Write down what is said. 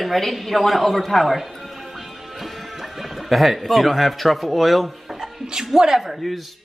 Ready? You don't want to overpower. But hey, if you don't have truffle oil, whatever. Use.